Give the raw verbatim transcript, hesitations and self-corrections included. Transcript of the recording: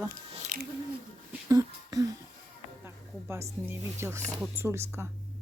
Так, кубасний відділ Гуцульська.